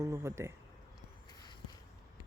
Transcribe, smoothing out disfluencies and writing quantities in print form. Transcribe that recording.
Води.